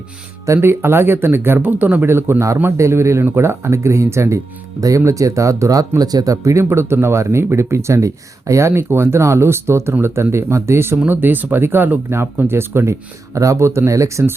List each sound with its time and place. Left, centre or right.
0.4 s speech: right